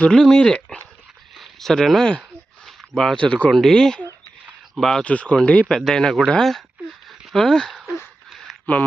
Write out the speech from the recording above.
మీరే, సరేనా? బాగా చదువుకోండి, బాగా చూసుకోండి పెద్ద అయినా కూడా. మా.